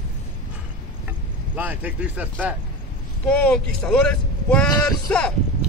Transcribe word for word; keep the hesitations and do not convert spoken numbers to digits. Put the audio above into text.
Line, take three steps back. Conquistadores, fuerza.